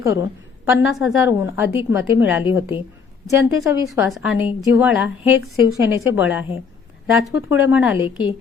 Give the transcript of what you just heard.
करून 50,000हून अधिक मते मिळाली होती. जनतेचा विश्वास आणि जिव्हाळा हेच शिवसेनेचे बळ आहे. राजपूत पुढे म्हणाले की.